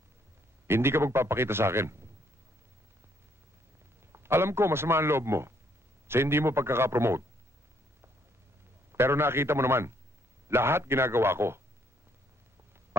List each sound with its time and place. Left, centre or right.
0.7 s a man's voice: right
4.1 s a man's voice: right
8.9 s a man's voice: right